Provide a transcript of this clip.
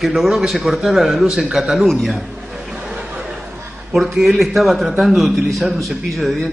Que logró que se cortara la luz en Cataluña, porque él estaba tratando de utilizar un cepillo de dientes.